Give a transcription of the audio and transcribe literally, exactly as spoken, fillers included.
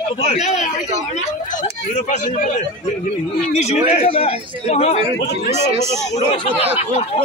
你你就这个。